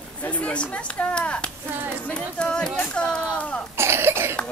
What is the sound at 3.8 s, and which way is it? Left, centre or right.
Cough, right.